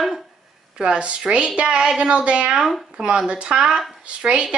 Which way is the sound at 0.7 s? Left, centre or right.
Centre.